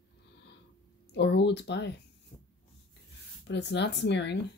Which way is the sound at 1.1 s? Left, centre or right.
Left.